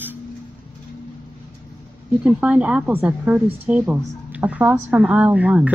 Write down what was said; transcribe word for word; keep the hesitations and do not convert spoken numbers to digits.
You can find apples at produce tables, across from aisle one.